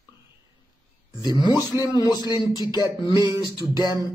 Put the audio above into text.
The Muslim-Muslim ticket means to them